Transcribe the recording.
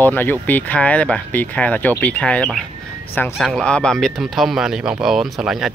អូនអាយុ2ខែទេបាទ2ខែថាចូល2ខែទេបាទសាំងសាំងល្អបាទមៀតធំធំបាទនេះបងប្អូនស្រឡាញ់អាច។